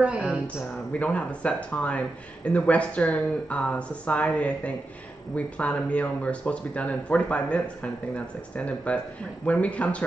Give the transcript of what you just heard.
And we don't have a set time. In the Western society, I think we plan a meal and we're supposed to be done in 45 minutes kind of thing. That's extended. But when we come to